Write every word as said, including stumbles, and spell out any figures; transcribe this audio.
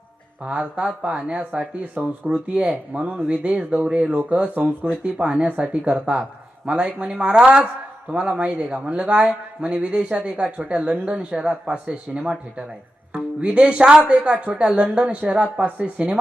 भारतात पाहण्यासाठी संस्कृती आहे, म्हणून विदेश दौरे लोक संस्कृती पाहण्यासाठी करतात. मला एक म्हणे, महाराज, तुम्हाला माहित आहे का? म्हणलं काय? म्हणे, विदेशात एका छोट्या लंडन शहरात पाचशे सिनेमा थिएटर आहे. विदेशात एका छोट्या लंडन शहरात पाचशे सिनेमा.